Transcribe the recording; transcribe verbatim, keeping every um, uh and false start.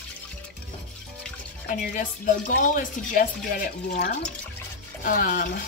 And you're just, the goal is to just get it warm. Um,